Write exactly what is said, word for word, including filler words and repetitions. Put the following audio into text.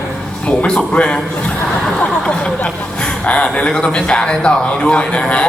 หมูไม่สุกด้วยนะ อ่าในเรื่องก็ต้องมีกาก อะไรต่อ นี้ด้วยนะฮะ